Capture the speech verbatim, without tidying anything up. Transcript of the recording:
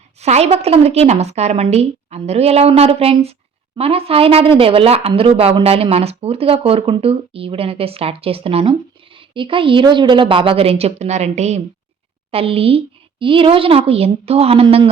సాయి భక్తులందరికీ నమస్కారం అండి. అందరూ ఎలా ఉన్నారు ఫ్రెండ్స్? మన సాయినాథుని దయవల్ల అందరూ బాగుండాలని మనస్ఫూర్తిగా కోరుకుంటూ ఈ వీడియోనైతే స్టార్ట్ చేస్తున్నాను. ఇక ఈ రోజు వీడియోలో బాబాగారు ఏం చెప్తున్నారంటే, తల్లి, ఈ రోజు నాకు ఎంతో ఆనందంగా.